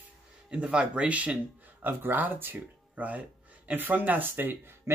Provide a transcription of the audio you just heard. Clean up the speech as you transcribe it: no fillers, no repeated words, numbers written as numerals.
in the vibration of gratitude, right? And from that state,